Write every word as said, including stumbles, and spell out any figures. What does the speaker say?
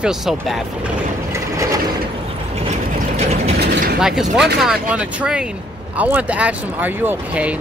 Feel so bad for him. Like, cause one time on a train, I wanted to ask him, are you okay?